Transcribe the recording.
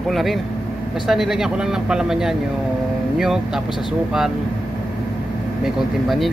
Ko na rin. Basta nilagyan ko lang ng palaman yan, yung nyog, tapos asukal, may konting vanilla.